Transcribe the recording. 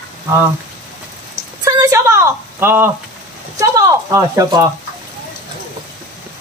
啊。趁着小宝。啊。小宝。啊，小宝。